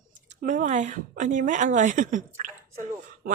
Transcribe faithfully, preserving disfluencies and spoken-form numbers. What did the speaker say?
ไม่ไหว อันนี้ไม่อร่อย สรุป